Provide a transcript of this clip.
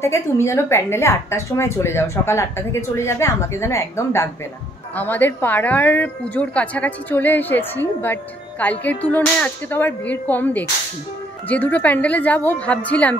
থেকে তুমি যেন প্যান্ডেলে 8টার সময় চলে যাও, সকাল 8টা থেকে চলে যাবে, আমাকে যেন একদম ডাকবে না। আমাদের পাড়ার পুজোর কাছাকাছি চলে এসেছি, বাট কালকের তুলনায় আজকে তো আবার ভিড় কম দেখছি। যে দুটো প্যান্ডেলে যাব ভাবছিলাম।